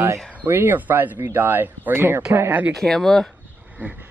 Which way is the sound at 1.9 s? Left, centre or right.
Right.